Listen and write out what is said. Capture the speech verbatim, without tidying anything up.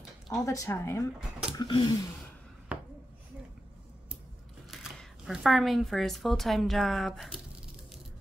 All the time. For farming, for his full-time job.